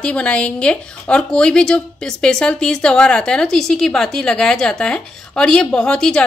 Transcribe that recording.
बनाएंगे और कोई भी जो स्पेशल तीज त्यौहार आता है ना तो इसी की बाती लगाया जाता है और ये बहुत ही ज़्यादा।